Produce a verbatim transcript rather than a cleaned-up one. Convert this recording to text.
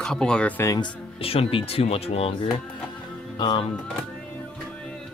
Couple other things. It shouldn't be too much longer. Um,